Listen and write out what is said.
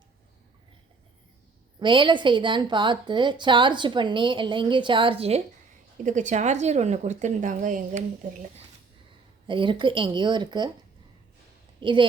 வேலை செய்தான்னு பார்த்து சார்ஜ் பண்ணி, இல்லை இங்கே சார்ஜு, இதுக்கு சார்ஜர் ஒன்று கொடுத்துருந்தாங்க, எங்கேன்னு தெரில, அது இருக்குது, எங்கேயோ இருக்குது. இது.